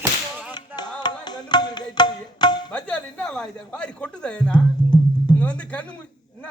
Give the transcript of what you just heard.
கண்டுபிடிக்கிற கை தெரியும். பஜார் என்ன வாய் வாரி கொட்டுதா? ஏன்னா இங்க வந்து கண்ணு என்ன?